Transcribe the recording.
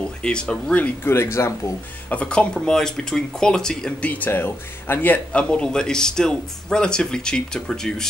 Is a really good example of a compromise between quality and detail, and yet a model that is still relatively cheap to produce.